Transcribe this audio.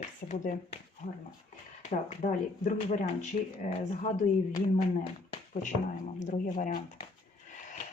Все буде гарно. Так, далі, другий варіант. Чи згадує він мене? Починаємо. Другий варіант.